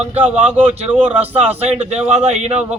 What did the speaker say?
వంక, వాగు, చెరువు, రస్తా, అసైన్డ్ దేవాదా, ఈనా.